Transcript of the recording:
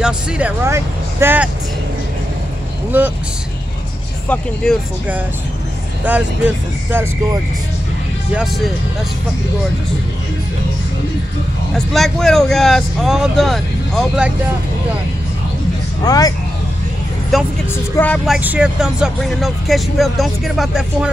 Y'all see that, right? That looks fucking beautiful, guys. That is beautiful. That is gorgeous. Y'all see it? That's fucking gorgeous. That's Black Widow, guys. All done. All blacked out and done. All right. Don't forget to subscribe, like, share, thumbs up, ring the notification bell. Don't forget about that 400.